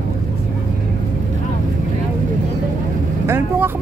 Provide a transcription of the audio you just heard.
אין פה.